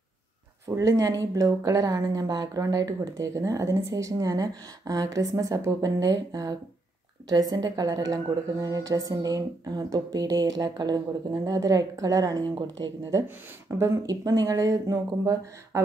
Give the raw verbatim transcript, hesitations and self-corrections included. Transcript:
Full ഞാൻ ഈ blue കളറാണ് ഞാൻ ബാക്ക്ഗ്രൗണ്ടായിട്ട് കൊടുത്തേക്കുന്നത്. അതിനുശേഷം ഞാൻ ക്രിസ്മസ് അപ്പൂപ്പന്റെ ഡ്രസ്സിന്റെ കളറെല്ലാം കൊടുക്കുന്നുണ്ട്. ഡ്രസ്സിന്റെയും തൊപ്പിയുടെയും എല്ലാ കളറും കൊടുക്കുന്നുണ്ട്. അത് റെഡ് കളറാണ് ഞാൻ കൊടുത്തേക്കുന്നത്. അപ്പം ഇപ്പം നിങ്ങൾ നോക്കുമ്പോൾ.